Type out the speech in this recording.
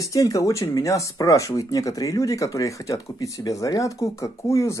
Частенько очень меня спрашивают некоторые люди, которые хотят купить себе зарядку, какую